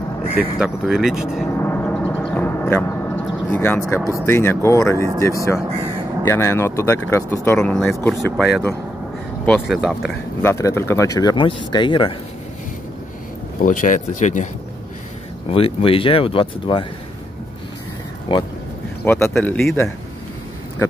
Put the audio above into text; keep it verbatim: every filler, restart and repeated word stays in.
Если их вот так вот увеличить, там прям гигантская пустыня, горы, везде все. Я, наверное, вот туда как раз в ту сторону на экскурсию поеду послезавтра. Завтра я только ночью вернусь с Каира. Получается, сегодня вы, выезжаю в двадцать два. Вот. Вот отель Лида.